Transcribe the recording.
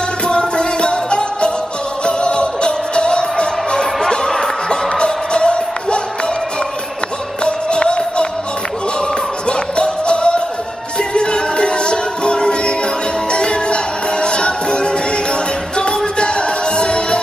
Put a ring on it.